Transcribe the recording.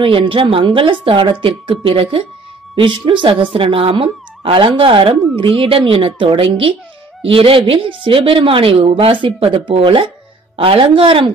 என்ற மங்களஸ்தானத்திற்கு பிறகு விஷ்ணு சகஸ்ரநாமம், அலங்காரம், கிரீடம் என தொடங்கி இரவில் சிவபெருமானை உபாசிப்பது போல அலங்காரம்.